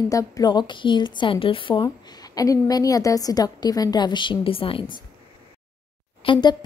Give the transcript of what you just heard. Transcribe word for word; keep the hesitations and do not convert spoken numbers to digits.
In the block heel sandal form and in many other seductive and ravishing designs. And the